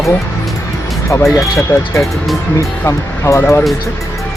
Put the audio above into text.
সবাই একসাথে আজকে একটা গ্রুপ মিট কাম খাওয়া দাওয়া রয়েছে।